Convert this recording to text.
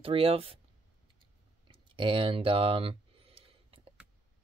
3 of. And